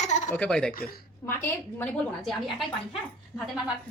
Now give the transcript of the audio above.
ওকে পারি দাও একটু। মাকে মানে বলবো না যে আমি একাই পারি। হ্যাঁ, ভাতের মার।